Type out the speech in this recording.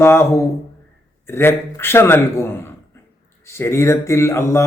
അള്ളാഹു രക്ഷ നൽകും. ശരീരത്തിൽ.